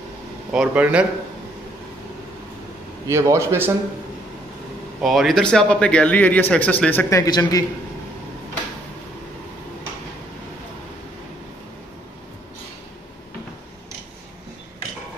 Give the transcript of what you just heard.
और बर्नर, ये wash basin, और इधर से आप अपने गैलरी एरिया से एक्सेस ले सकते हैं किचन की।